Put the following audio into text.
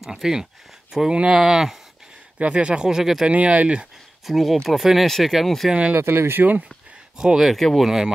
En fin, fue una... Gracias a José que tenía el flugoprofen ese que anuncian en la televisión. Joder, qué bueno es.